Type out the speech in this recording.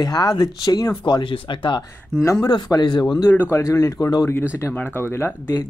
They have the chain of colleges, ಆಯಿತಾ? Number of colleges, ಒಂದು ಎರಡು ಕಾಲೇಜ್ಗಳನ್ನ ಇಟ್ಕೊಂಡು ಅವ್ರು ಯೂನಿವರ್ಸಿಟಿ ಮಾಡೋಕ್ಕಾಗೋದಿಲ್ಲ. They